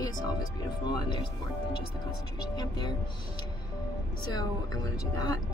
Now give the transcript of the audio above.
Itself is beautiful, and there's more than just the concentration camp there. So I want to do that.